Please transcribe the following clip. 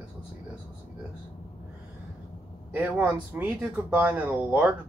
Let's see this, let's see this. It wants me to combine in a large